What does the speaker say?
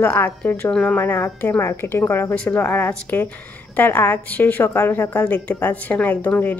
আক্তের জন্য, মানে আক্তে মার্কেটিং করা হয়েছিল। আর আজকে তার আখ সেই সকাল সকাল দেখতে পাচ্ছেন একদম রেডি।